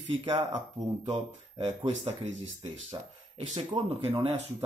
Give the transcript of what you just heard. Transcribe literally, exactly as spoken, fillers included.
Appunto eh, questa crisi stessa. E secondo, che non è assolutamente